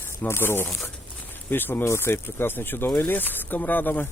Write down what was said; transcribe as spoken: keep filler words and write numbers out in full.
На дорогах. Вийшли ми у цей прекрасний чудовий ліс з камрадами.